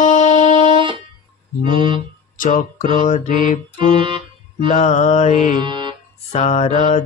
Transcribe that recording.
ମୁଁ ଚକ୍ରରେ ବୁଲାଏ ସାରା।